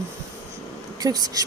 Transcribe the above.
Kök sıxışması.